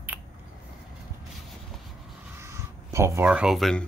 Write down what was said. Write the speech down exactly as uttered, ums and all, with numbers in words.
Paul Verhoeven.